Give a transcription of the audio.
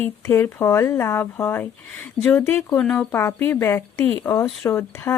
তীর্থের ফল লাভ হয়। যদি কোনো পাপী ব্যক্তি অশ্রদ্ধা।